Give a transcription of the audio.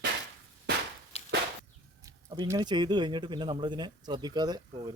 അപ്പോൾ ഇങ്ങനെ ചെയ്ത് കഴിഞ്ഞിട്ട് പിന്നെ നമ്മളിതിനെ ശ്രദ്ധിക്കാതെ പോകരുത്.